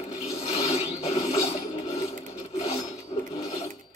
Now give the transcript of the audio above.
(no speech)